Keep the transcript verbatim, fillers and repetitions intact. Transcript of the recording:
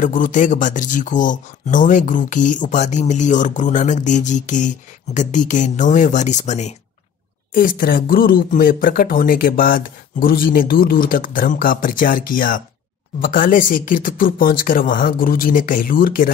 गुरु तेग बहादुर जी को नौवें गुरु की उपाधि मिली और गुरु नानक देव जी के गद्दी के नौवें वारिस बने। इस तरह गुरु रूप में प्रकट होने के बाद गुरु जी ने दूर दूर तक धर्म का प्रचार किया। बकाले से कीर्तपुर पहुंचकर वहां गुरु जी ने कहलूर के।